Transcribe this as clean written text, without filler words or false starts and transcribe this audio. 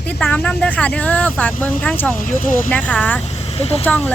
ติดตามน้ำเด้อค่ะเด้อฝากเบิ่งทางช่อง YouTube นะคะ ทุกๆช่องเลย